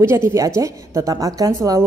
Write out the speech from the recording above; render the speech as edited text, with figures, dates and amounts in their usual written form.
Rodja TV Aceh tetap akan selalu.